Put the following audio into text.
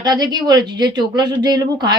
দেখেই বলেছি যে চোখলা শুদ্ধ এই লেবু খায়।